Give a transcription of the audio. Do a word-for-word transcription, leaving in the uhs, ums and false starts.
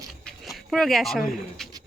পুরো গ্যাস হবে।